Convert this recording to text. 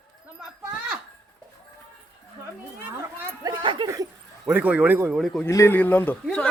ಒಳಿಕೋಗಿ, ಒಳಿಕೋಗಿ, ಒಳಿಕೋಗಿ. ಇಲ್ಲಿ, ಇಲ್ಲಿ, ಇಲ್ಲೊಂದು.